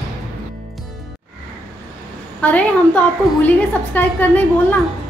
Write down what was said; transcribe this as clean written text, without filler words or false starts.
अरे हम तो आपको भूल ही गए सब्सक्राइब करने ही बोलना।